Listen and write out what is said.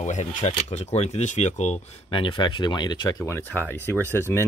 Go ahead and check it, because according to this vehicle manufacturer, they want you to check it when it's hot. You see where it says min?